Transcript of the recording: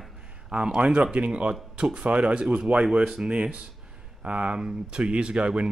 I ended up getting, I took photos. It was way worse than this 2 years ago when